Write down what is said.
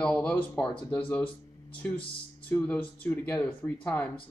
All those parts, it does those two of those two together three times.